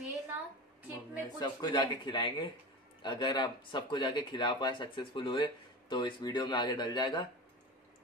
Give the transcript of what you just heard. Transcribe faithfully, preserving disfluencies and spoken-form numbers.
ये ना चिप में कुछ सबको जाके खिलाएंगे। अगर आप सबको जाके खिला पाए, सक्सेसफुल हुए तो इस वीडियो में आगे डल जाएगा।